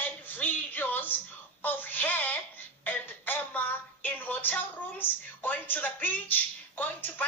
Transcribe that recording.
Videos of her and Emma in hotel rooms, going to the beach, going to buy.